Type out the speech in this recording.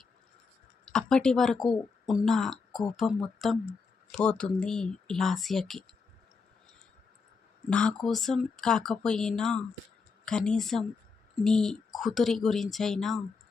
అప్పటి వరకు ఉన్న కోపం మొత్తం పోతుంది లాస్యకి. నా కోసం కాకపోయినా కనీసం నీ కూతురి గురించైనా.